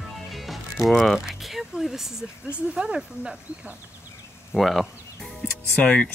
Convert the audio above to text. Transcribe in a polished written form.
What? I can't believe this is a feather from that peacock. Wow. So.